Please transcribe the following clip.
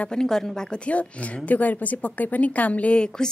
पनि गर्नुभएको थियो। त्यो गरेपछि पक्कै पनि कामले खुसी।